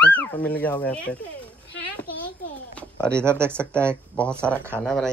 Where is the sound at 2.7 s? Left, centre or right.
Centre.